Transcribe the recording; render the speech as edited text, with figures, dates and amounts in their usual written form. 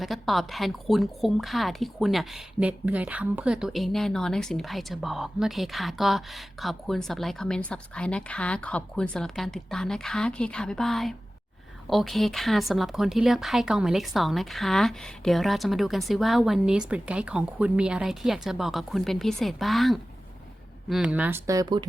แล้วก็ตอบแทนคุณคุ้มค่าที่คุณเนี่ยเหน็ดเหนื่อยทำเพื่อตัวเองแน่นอนในสิ่งที่ไพ่จะบอกโอเคค่ะ ก็ขอบคุณสำหรับไลค์คอมเมนต์ subscribe นะคะ ขอบคุณสำหรับการติดตามนะคะโอเคค่ะ บ๊ายบาย โอเคค่ะสำหรับคนที่เลือกไพ่กองหมายเลข2นะคะ เดี๋ยวเราจะมาดูกันซิว่าวันนี้ Spirit Guide ของคุณมีอะไรที่อยากจะบอกกับคุณเป็นพิเศษบ้าง Master พูดถึง